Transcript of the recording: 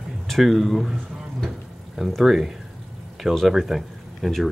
2, and 3. Kills everything. And your